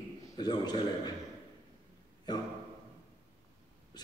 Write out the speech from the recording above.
Ja se on selvä. Ja.